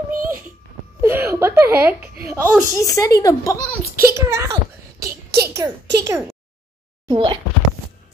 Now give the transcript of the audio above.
Me? What the heck? Oh, she's setting the bombs. Kick her out. Kick her. Kick her. What?